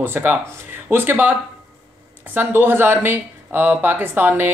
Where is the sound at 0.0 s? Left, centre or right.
Right.